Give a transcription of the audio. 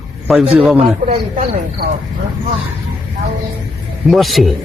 พ่อสิซื้อบ่มื้อนี้ บ่ซื้อ